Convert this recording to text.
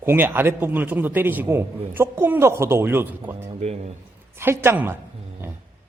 공의 아랫부분을 좀 더 때리시고 네. 조금 더 걷어 올려도 될 것 같아요. 네네. 살짝만. 예.